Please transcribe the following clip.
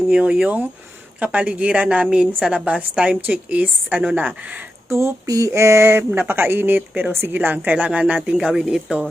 Inyo yung kapaligiran namin sa labas. Time check is ano na, 2 p.m. Napakainit pero sige lang, kailangan natin gawin ito.